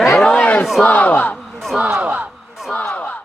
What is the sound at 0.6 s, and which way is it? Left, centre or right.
Battle cry, centre.